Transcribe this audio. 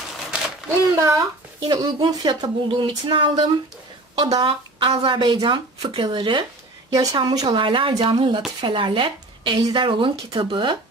Bunu da yine uygun fiyata bulduğum için aldım. O da Azerbaycan Fıkraları. Yaşanmış olaylar canlı latifelerle Ejderol'un kitabı.